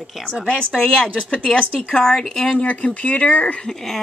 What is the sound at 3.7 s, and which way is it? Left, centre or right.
Speech, centre.